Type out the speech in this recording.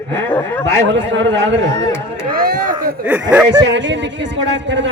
ಬಾಯಿ ಹೊಲಸ್ನವ್ರದ್ದು ಆದ್ರ ಶಾಲಿ ಲಿಕ್ಕಿಸ್ಕೊಡಾಕ ಕರೆದ.